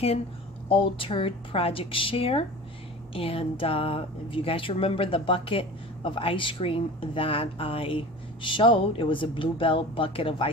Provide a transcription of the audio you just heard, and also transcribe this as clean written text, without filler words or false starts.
Altered project share. And if you guys remember the bucket of ice cream that I showed, it was a Bluebell bucket of ice.